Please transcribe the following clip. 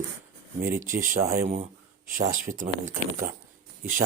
మీరిచ్చే సహాయము శాశ్వతమైనది కనుక. ఈ.